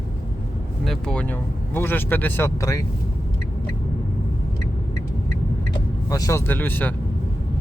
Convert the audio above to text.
Не поняв. Був же ж 53. А зараз дивлюся.